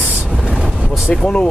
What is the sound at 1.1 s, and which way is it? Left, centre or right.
Speech, centre.